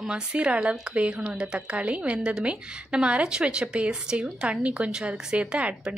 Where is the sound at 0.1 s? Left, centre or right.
Centre.